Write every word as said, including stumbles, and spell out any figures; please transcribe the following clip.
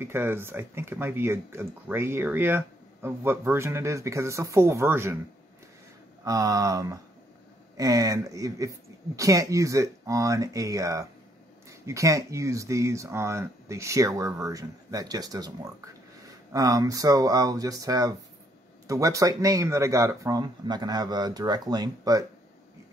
Because I think it might be a, a gray area of what version it is, because it's a full version. Um, and if, if you can't use it on a, uh, you can't use these on the shareware version. That just doesn't work. Um, so I'll just have the website name that I got it from. I'm not gonna have a direct link, but